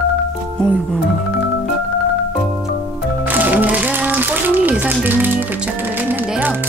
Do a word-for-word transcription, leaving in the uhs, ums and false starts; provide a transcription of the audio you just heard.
어이구. 네, 오늘은 뽀동이 유산균이 도착을 했는데요.